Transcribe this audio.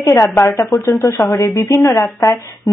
থেকে রাত 12টা পর্যন্ত শহরের বিভিন্ন রাস্তায়।